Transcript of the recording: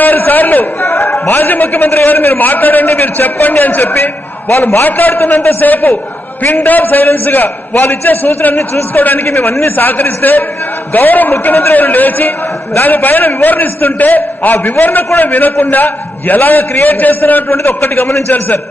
6 సార్లు మాజీ ముఖ్యమంత్రి గారు మీరు మాట్లాడండి, మీరు చెప్పండి అని చెప్పి వాళ్ళు మాట్లాడుతున్నంత సేపు pin drop silence గా వాళ్ళు ఇచ్చే సూచనలన్నీ చూసుకోవడానికి మేము అన్ని సహకరిస్తే గౌరవ ముఖ్యమంత్రి గారు లేచి దానిపైన వివరణ ఇస్తుంటే ఆ వివరణ కూడా వినకుండా ఎలా క్రియేట్ చేస్తున్నటువంటిది ఒక్కటి గమనించాలి సార్.